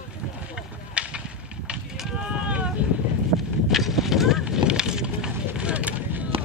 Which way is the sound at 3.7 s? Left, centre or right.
Centre.